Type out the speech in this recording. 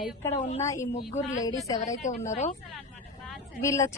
ఇక్కడ ఉన్న ఈ ముగ్గురు లేడీస్ ఎవరైతే ఉన్నారో వీళ్ళ.